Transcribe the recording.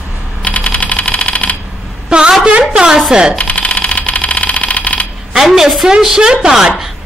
Part and parcel. An essential part.